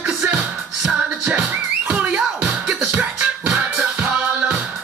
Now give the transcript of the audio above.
Sign the check. Julio, get the stretch. Right to Harlem.